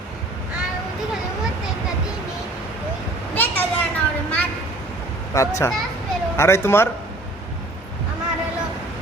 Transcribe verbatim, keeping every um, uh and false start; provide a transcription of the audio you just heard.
আর ওদিকে প্রত্যেকটা দিনই ওই বেতা যায় না ওরে মার। আচ্ছা, আর এই তোমার? আমার হলো।